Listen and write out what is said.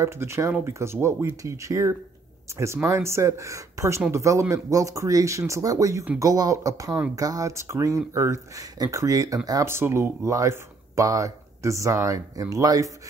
To the channel, because what we teach here is mindset, personal development, wealth creation, so that way you can go out upon God's green earth and create an absolute life by design. In life,